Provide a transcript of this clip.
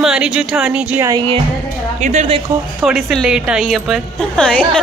हमारी जेठानी जी आई हैं, इधर देखो थोड़ी सी लेट आई है पर आए।